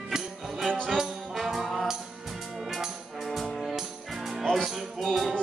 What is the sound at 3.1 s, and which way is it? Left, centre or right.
Music, centre.